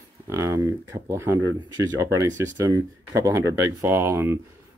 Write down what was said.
A couple of hundred, choose your operating system, a couple of hundred meg file, and